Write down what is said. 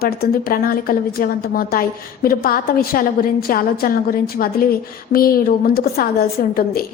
పడుతుంది. ప్రణాళికలు విజయవంతమవుతాయి. మీరు పాత విషయాల గురించి, ఆలోచనల గురించి వదిలి మీరు ముందుకు సాగాల్సి ఉంటుంది.